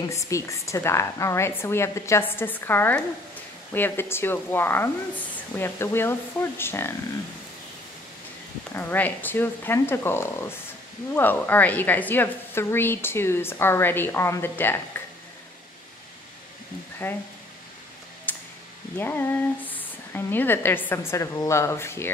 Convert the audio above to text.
Speaks to that. All right, so we have the Justice card. We have the Two of Wands. We have the Wheel of Fortune. All right, Two of Pentacles. Whoa, all right, you guys, you have three twos already on the deck. Okay. Yes, I knew that there's some sort of love here.